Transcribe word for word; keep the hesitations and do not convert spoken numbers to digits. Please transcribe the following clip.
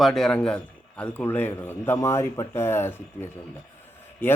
இறங்காது, அதுக்குள்ளே இருக்கும். இந்த மாதிரிப்பட்ட சுச்சுவேஷனில்.